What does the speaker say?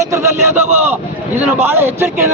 ಕ್ಷೇತ್ರದಲ್ಲಿ ಅದಾವು. ಇದನ್ನು ಬಹಳ ಎಚ್ಚರಿಕೆಯಿಂದ.